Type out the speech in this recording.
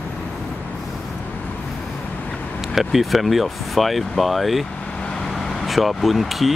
Happy Family of Five by Chua Boon Kee.